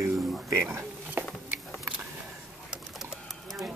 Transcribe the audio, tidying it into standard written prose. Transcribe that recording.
Bin.